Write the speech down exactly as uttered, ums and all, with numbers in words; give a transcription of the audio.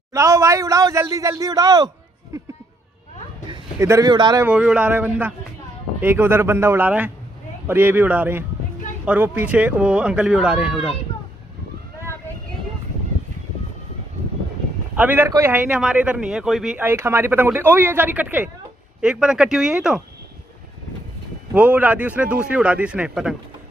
उड़ाओ भाई उड़ाओ, जल्दी जल्दी उड़ाओ। इधर भी उड़ा रहा है, वो भी उड़ा रहा है बंदा, एक उधर बंदा उड़ा रहा है और ये भी उड़ा रहे हैं, और वो पीछे वो अंकल भी उड़ा रहे हैं उधर। अब इधर कोई है ही नहीं, हमारे इधर नहीं है कोई भी। एक हमारी पतंग उड़ी, ओ ये जा रही कट के, एक पतंग कटी हुई है तो वो उड़ा दी उसने, दूसरी उड़ा दी इसने पतंग।